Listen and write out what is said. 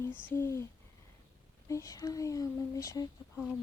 สิ ไม่ใช่อ่ะ มันไม่ใช่กะเพรา